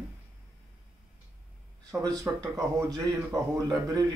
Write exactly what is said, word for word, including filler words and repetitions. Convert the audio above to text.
Sub inspector का हो, जे ई का हो, लाइब्रेरी।